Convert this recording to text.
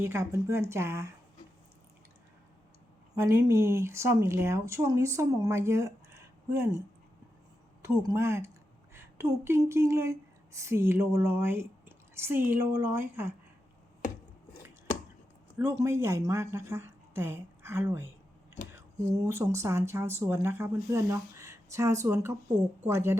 ค่ะเพื่อนๆจ๋า วันนี้มีส้มอีกแล้ว ช่วงนี้ส้มออกมาเยอะเพื่อน ถูกมาก ถูกจริงๆเลย4 โล 100 4 โล 100ค่ะ ลูกไม่ใหญ่มากนะคะ แต่อร่อย โอ้สงสารชาวสวนนะคะเพื่อนๆเนาะชาวสวนเขาปลูกกว่าจะ